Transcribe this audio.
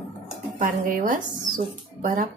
பாருங்கள் யூவர்ஸ், சூப்பராக.